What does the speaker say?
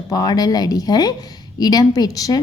பாடல் அடிகள் இடம்பெற்ற.